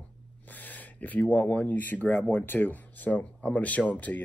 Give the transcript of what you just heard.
If you want one, you should grab one too. So I'm going to show them to you.